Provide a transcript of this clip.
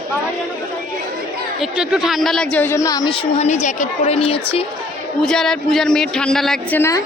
একটু একটু ঠান্ডা লাগছে, ওই জন্য আমি সুহানি জ্যাকেট পরে নিয়েছি। পূজার আর পূজার মেয়ের ঠান্ডা লাগছে না।